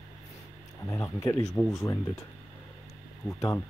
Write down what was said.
And then I can get these walls rendered. All done.